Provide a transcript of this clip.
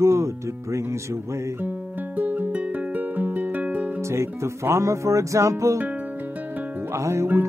Good it brings your way. Take the farmer, for example, who I would